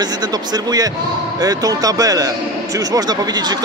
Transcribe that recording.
Prezydent obserwuje tą tabelę. Czy już można powiedzieć, że